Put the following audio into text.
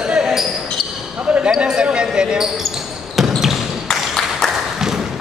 Daniel second, Daniel.